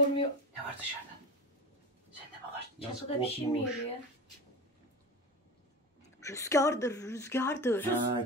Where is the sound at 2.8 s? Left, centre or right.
Centre.